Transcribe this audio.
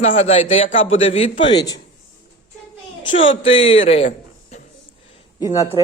Нагадайте, яка буде відповідь? 4. 4. І на